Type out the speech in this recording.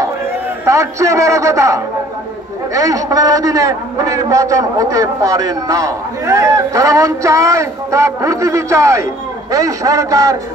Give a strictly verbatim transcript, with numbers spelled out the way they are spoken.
তার চেয়ে বড় কথা, এই সরকারের অধীনে নির্বাচন হতে পারে না। জনগণ চায়, তারা ভোট দিতে চায়। এই সরকার।